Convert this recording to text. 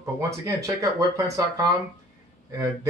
But once again, check out webplants.com.